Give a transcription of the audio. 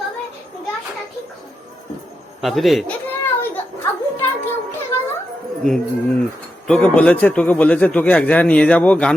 তবে গ্যাসটা ঠিক হয়। বাপিরে। দেখলে না ওই আগুনটা গিয়ে উঠে গেল। তোকে বলেছে তোকে এক জায়গায় নিয়ে যাব গান।